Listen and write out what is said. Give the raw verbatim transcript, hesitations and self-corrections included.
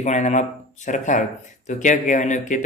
ત્રિકોણ એના માપ સરખા હોય તો ક્યાં કહેવાય? કે.